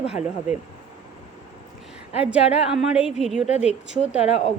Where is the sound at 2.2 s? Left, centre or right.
Centre.